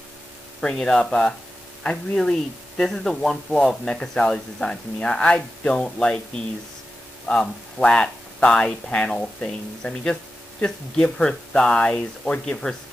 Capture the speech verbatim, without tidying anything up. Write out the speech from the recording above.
Bring it up. Uh, I really, this is the one flaw of Mecha Sally's design to me. I, I don't like these um, flat thigh panel things. I mean, just, just give her thighs or give her skin.